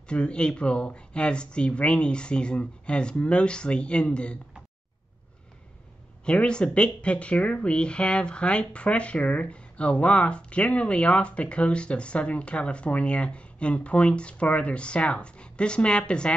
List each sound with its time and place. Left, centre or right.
0.1 s speech: left
6.2 s speech: left